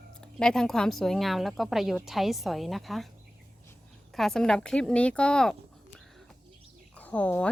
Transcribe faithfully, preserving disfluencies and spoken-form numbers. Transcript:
ได้ทั้งความสวยงามแล้วก็ประโยชน์ใช้สอยนะคะ ค่ะสำหรับคลิปนี้ก็ ขอ